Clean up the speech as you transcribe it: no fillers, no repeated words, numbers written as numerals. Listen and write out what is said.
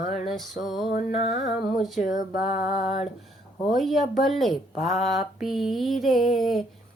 માણસોના મુજ બાળ. હોય ભલે પાપી રે.